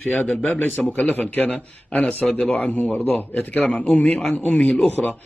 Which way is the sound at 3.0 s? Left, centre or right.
Left.